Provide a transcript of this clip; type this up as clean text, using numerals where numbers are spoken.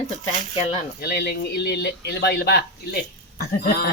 ಪ್ಯಾಂಟ್ಗೆಲ್ಲಾನು. ಇಲ್ಲ, ಇಲ್ಲಿ ಇಲ್ಲಿ ಇಲ್ಲಿ ಇಲ್ಲಿ ಬಾ, ಇಲ್ಲಿ ಬಾ, ಇಲ್ಲಿ.